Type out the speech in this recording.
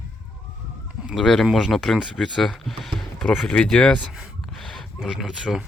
Двері можна, в принципі, це профіль VDS. Можна цю.